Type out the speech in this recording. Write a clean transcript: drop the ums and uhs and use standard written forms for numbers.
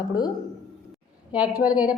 అప్పుడు యాక్చువల్గా అయితే.